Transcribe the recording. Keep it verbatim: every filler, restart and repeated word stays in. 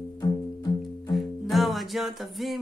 Não adianta vir.